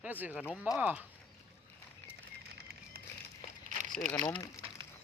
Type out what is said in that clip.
เฮ้ย ซื้อขนมบ่ ซื้อขนม